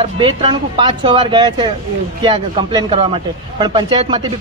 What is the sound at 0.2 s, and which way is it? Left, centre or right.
A man's voice, centre.